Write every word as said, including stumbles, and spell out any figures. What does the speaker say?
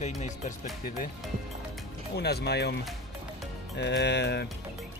Innej z perspektywy. U nas mają e,